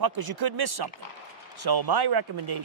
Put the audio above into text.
Because you could miss something. So my recommendation.